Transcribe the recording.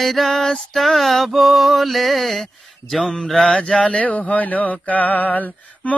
ভাইরাসটা বলে যমরাজালেও হইল কাল।